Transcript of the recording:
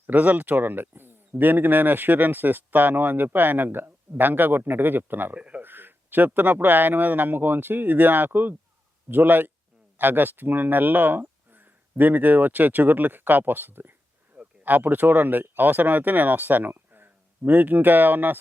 Result చూడండి, దీనికి నేను అష్యూరెన్స్ ఇస్తాను అని చెప్పి ఆయన డంకా కొట్టినట్టుగా చెప్తున్నారు. చెప్తున్నప్పుడు ఆయన మీద నమ్మకం ఉంచి ఇది నాకు జూలై ఆగస్ట్ నెలలో దీనికి వచ్చే చిగుర్లకి కాపు వస్తుంది, అప్పుడు చూడండి, అవసరమైతే నేను వస్తాను, మీకు ఇంకా ఏమన్నా.